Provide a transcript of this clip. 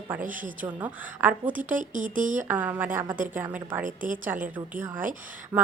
পারে সেই জন্য। আর প্রতিটা ঈদেই মানে আমাদের গ্রামের বাড়িতে চালের রুটি হয়। মা।